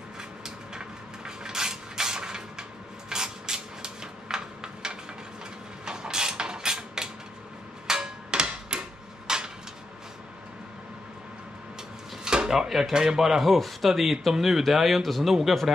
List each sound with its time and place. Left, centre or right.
0.7 s a sound: centre
3.1 s rub: centre
5.9 s mechanisms: centre
7.8 s a sound: centre
12.3 s speech: centre
12.9 s speech: centre